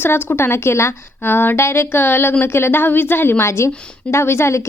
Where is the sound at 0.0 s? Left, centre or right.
Left.